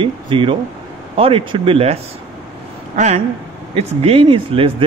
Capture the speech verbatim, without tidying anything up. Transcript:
Zero or it should be less, and its gain is less than.